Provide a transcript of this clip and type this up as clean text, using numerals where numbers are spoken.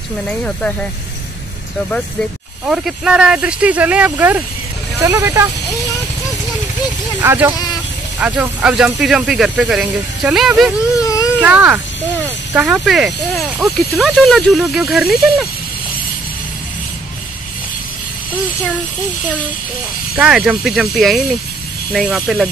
में नहीं होता है तो बस देख। और कितना रहा है दृष्टि, चले अब घर चलो बेटा, आ जाओ आ जाओ, अब जंपी जंपी घर पे करेंगे। चले अभी क्या कहाँ पे? ओ कितना झूला झूलोगे, घर नहीं चलना? जंपी जंपी कहाँ है जंपी जंपी? आई नहीं, नहीं वहाँ पे लग।